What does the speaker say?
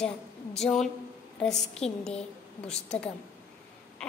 John റസ്കിന്റെ പുസ്തകം.